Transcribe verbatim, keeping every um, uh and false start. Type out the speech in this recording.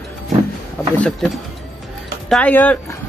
आप देख सकते हो टाइगर।